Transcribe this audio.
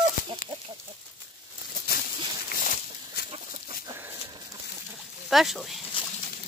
Especially.